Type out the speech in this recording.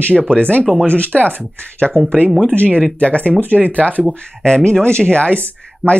Dia, por exemplo, eu manjo de tráfego. Já comprei muito dinheiro, já gastei muito dinheiro em tráfego, milhões de reais, mas